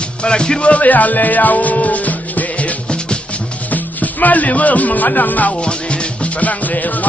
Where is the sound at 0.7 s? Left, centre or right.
Left.